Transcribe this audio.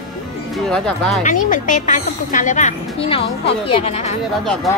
พี่รัฐอยากได้ อันนี้เหมือนเปตานกับสุกันเลยป่ะพี่น้องขอเคลียร์กันนะคะ พี่รัฐอยากได้